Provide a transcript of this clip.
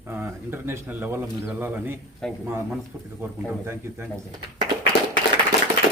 International లెవెల్లో మీరు వెళ్ళాలని Thank you. మా మనస్ఫూర్తిగా కోరుకుంటాం. Thank you, thank you.